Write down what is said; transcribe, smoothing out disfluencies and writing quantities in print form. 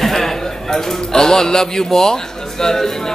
Allah love you more.